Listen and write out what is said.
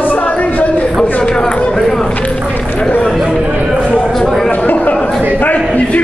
Hey, il